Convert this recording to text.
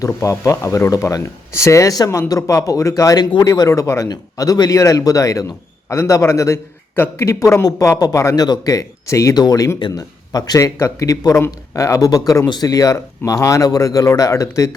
മന്ത്രുപ്പാപ്പ അവരോട് പറഞ്ഞു. ശേഷം മന്ത്രുപ്പാപ്പ ഒരു കാര്യം കൂടി അവരോട് പറഞ്ഞു. അത് വലിയൊരു അത്ഭുതമായിരുന്നു. അതെന്താ പറഞ്ഞത്? കക്കിടിപ്പുറം മുപ്പാപ്പ പറഞ്ഞതൊക്കെ ചെയ്തോളിം എന്ന്. പക്ഷേ കക്കിടിപ്പുറം അബൂബക്കർ മുസ്ലിയാർ മഹാനവറുകളുടെ അടുത്ത്